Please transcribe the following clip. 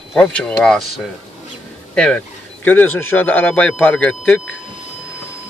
Komşu ağası. Evet. Görüyorsun şu anda arabayı park ettik.